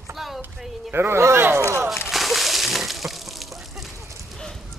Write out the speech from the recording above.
Слава Україні! Героям слава!